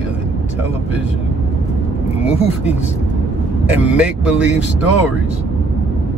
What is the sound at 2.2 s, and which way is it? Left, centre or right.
Speech, centre.